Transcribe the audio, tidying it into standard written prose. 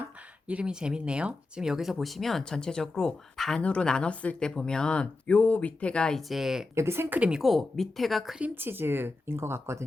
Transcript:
이름이 재밌네요. 지금 여기서 보시면 전체적으로 반으로 나눴을 때 보면 요 밑에가 이제 여기 생크림이고 밑에가 크림치즈인 것 같거든요.